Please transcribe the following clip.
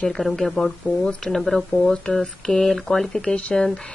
Share करूंगी about post, number of post, scale, qualification।